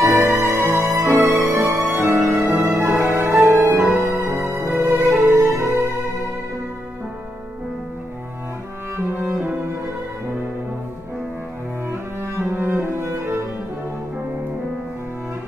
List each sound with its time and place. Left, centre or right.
0.0 s music: right
1.1 s music: right
8.9 s music: right
11.9 s music: right
12.5 s cello: right